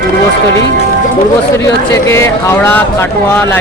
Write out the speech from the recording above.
পূর্বস্থলী। পূর্বস্থলী হচ্ছে গিয়ে হাওড়া কাটোয়া।